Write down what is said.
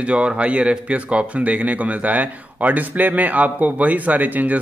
और higher FPS का option देखने को मिलता है। और डिस्प्ले में आपको वही सारे चेंजेस।